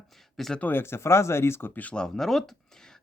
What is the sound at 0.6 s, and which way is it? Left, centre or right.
Speech, left.